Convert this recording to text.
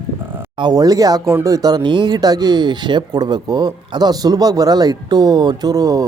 ಆ ಒಳಗೆ ಹಾಕ್ಕೊಂಡು ಈ ಥರ ನೀಟಾಗಿ ಶೇಪ್ ಕೊಡಬೇಕು. ಅದು ಅಷ್ಟು ಸುಲಭವಾಗಿ ಬರೋಲ್ಲ, ಹಿಟ್ಟು ಒಂಚೂರು.